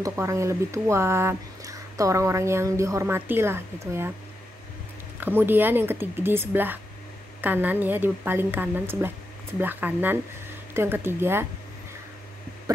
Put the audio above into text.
Untuk orang yang lebih tua atau orang-orang yang dihormati lah gitu ya. Kemudian yang ketiga di sebelah kanan ya, di paling kanan, sebelah kanan itu yang ketiga.